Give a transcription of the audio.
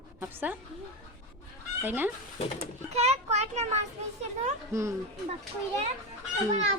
হাফসা, তাই না? কয়েকটা মাছ নিয়েছিল। বাক কইরা।